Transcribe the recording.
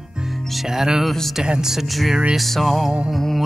Shadows dance a dreary song.